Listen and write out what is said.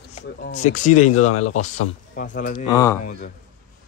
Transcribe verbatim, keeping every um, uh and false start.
Sexy देखिन्छ तपाईँलाई कसम। पासालाई चाहिँ।